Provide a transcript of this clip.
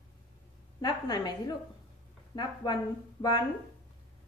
นับหน่อยไหมที่ลูก นับ one one.